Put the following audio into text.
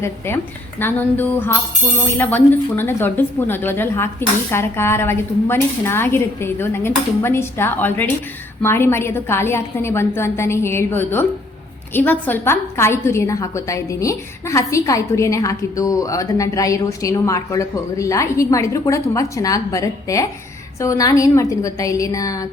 ಇರುತ್ತೆ. ನಾನೊಂದು half spoon ಇಲ್ಲ ಒಂದು ಸ್ಪೂನ್, ಅಂದರೆ ದೊಡ್ಡ ಸ್ಪೂನ್ ಅದು, ಅದರಲ್ಲಿ ಹಾಕ್ತೀನಿ. ಖಾರ ಖಾರವಾಗಿ ತುಂಬಾ ಚೆನ್ನಾಗಿರುತ್ತೆ ಇದು. ನನಗಂತೂ ತುಂಬಾ ಇಷ್ಟ. ಆಲ್ರೆಡಿ ಮಾಡಿ ಮಾಡಿ ಅದು ಖಾಲಿ ಆಗ್ತಾನೆ ಬಂತು ಅಂತಲೇ ಹೇಳ್ಬೋದು. ಇವಾಗ ಸ್ವಲ್ಪ ಕಾಯಿ ತುರಿಯನ್ನು ಹಾಕೋತಾ ಇದ್ದೀನಿ. ನಾನು ಹಸಿ ಕಾಯಿ ತುರಿಯನ್ನೇ ಹಾಕಿದ್ದು, ಅದನ್ನು ಡ್ರೈ ರೋಸ್ಟ್ ಏನೂ ಮಾಡ್ಕೊಳ್ಳೋಕೆ ಹೋಗಿಲ್ಲ. ಹೀಗೆ ಮಾಡಿದ್ರು ಕೂಡ ತುಂಬ ಚೆನ್ನಾಗಿ ಬರುತ್ತೆ. ಸೊ ನಾನು ಏನು ಮಾಡ್ತೀನಿ ಗೊತ್ತಾ, ಇಲ್ಲಿನ